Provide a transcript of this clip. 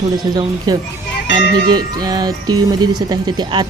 थोडंसं जाऊन खेळ. आणि हे जे TVमध्ये दिसत आहे तर ते आत.